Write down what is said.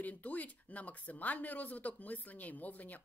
Орієнтують на максимальний розвиток мислення і мовлення.